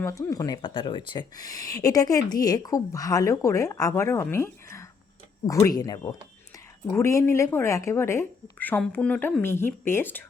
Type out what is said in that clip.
মতন ধনে পাতা রয়েছে। এটাকে দিয়ে খুব ভালো করে আবারও আমি ঘুরিয়ে নেব। ঘুরিয়ে নিলে পরে একেবারে সম্পূর্ণটা মিহি পেস্ট।